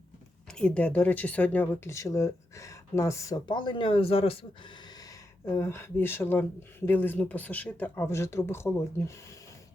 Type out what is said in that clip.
Іде. До речі, сьогодні виключили у нас опалення. Зараз вішала білизну посушити, а вже труби холодні.